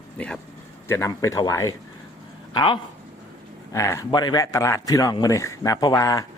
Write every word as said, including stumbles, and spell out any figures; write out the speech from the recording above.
นี่ครับ จะนำไปถวาย เอา อ่าบ่ได้แวะตลาดพี่น้องมาเลยนะเพราะว่า